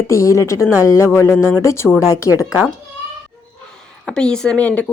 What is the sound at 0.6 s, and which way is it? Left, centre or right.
Speech, right.